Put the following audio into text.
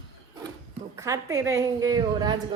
तो खाते रहेंगे और आज।